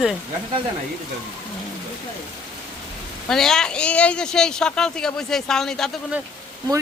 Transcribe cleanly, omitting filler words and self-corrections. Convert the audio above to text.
মানে এই যে সেই সকাল থেকে বসে এই চালনি, তাতে কোনো।